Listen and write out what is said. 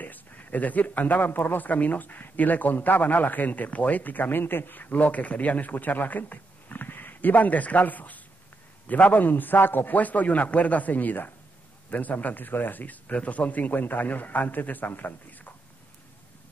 Es decir, andaban por los caminos y le contaban a la gente poéticamente lo que querían escuchar la gente. Iban descalzos, llevaban un saco puesto y una cuerda ceñida. ¿Ven San Francisco de Asís? Pero estos son 50 años antes de San Francisco.